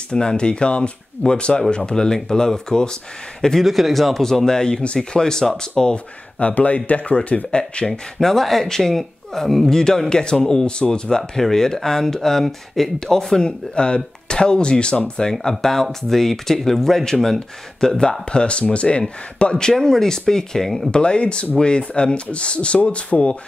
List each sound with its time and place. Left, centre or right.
0.1 s speech: left
3.6 s speech: centre
6.4 s speech: left
7.8 s speech: centre
15.4 s speech: centre
18.3 s speech: left
19.5 s speech: centre
20.9 s speech: left